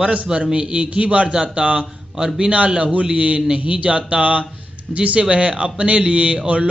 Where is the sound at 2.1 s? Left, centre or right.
Right.